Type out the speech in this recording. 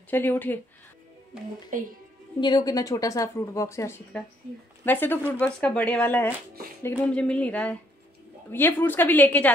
चलिए उठिए। ये देखो कितना छोटा सा फ्रूट बॉक्स है हर्षित का। वैसे तो फ्रूट बॉक्स का बड़े वाला है, लेकिन वो मुझे मिल नहीं रहा है। ये फ्रूट्स का भी लेके।